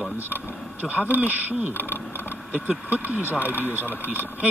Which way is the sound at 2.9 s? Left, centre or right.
Right.